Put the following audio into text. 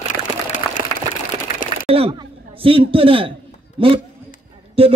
Xin tuyên thệ. 1. Tuyệt.